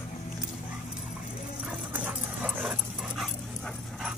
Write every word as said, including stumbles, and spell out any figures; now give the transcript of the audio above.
(no speech)